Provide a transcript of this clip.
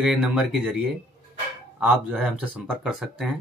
गए नंबर के जरिए आप जो है हमसे संपर्क कर सकते हैं।